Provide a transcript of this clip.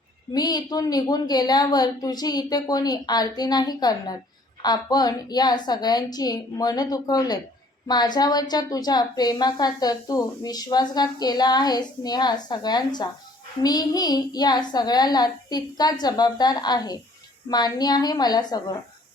मी इथून निघून गेल्यावर तुझी इथे कोणी आरती नाही करणार. आपण या सगळ्यांची मनं दुखवलेत. माझ्यावरच्या तुझ्या प्रेमाखातर तू विश्वासघात केला आहेस नेहा सगळ्यांचा. मीही या सगळ्याला तितकाच जबाबदार आहे. मान्य आहे मला सगळं.